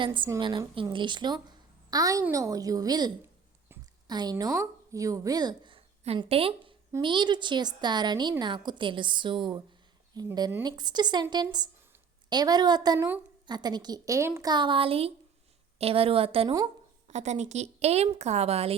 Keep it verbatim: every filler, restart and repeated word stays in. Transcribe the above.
సెంటెన్స్ని మనం ఇంగ్లీష్లో I know you will. I know you will అంటే మీరు చేస్తారని నాకు తెలుసు. And next sentence, ఎవరు అతను? అతనికి ఏం కావాలి? ఎవరు అతను? అతనికి ఏం కావాలి?